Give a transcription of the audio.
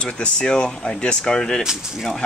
With the seal, I discarded it. You don't